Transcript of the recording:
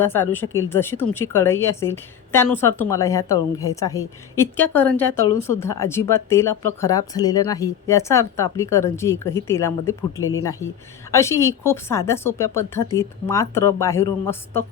चालू शकेल. जशी तुमची कढई असेल त्यानुसार तुम्हाला ह्या तळून घ्यायचं आहे. इतक्या करंज्या तळूनसुद्धा अजिबात तेल आपलं खराब झालेलं नाही. याचा अर्थ आपली करंजी एकही तेलामध्ये फुटलेली नाही. अशी ही खूप साध्या सोप्या पद्धतीत मात्र बाहेरून मस्त.